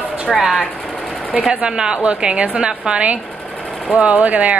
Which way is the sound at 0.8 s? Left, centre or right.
Centre.